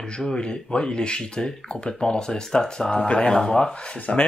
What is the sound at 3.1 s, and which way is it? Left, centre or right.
Mantra, left.